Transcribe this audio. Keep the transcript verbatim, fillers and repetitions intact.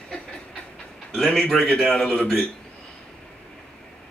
Let me break it down a little bit.